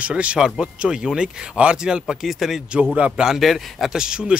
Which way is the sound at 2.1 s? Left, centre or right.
Centre.